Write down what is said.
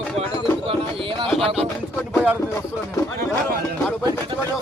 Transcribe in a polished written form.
Photo తిప్పుకోనా ఏమనుకోకు. నిల్చుకొని పోయి ఆడ నేను వస్తున్నాను. నేను ఆడ పోయి నిల్చుకొని.